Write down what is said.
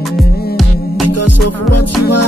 Because of what you are.